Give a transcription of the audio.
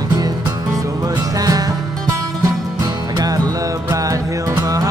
Get so much time. I got love right here in my